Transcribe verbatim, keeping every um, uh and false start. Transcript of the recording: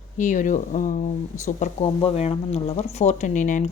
ഈ ഒരു super combo വേണമെന്നുള്ളവർ four twenty nine.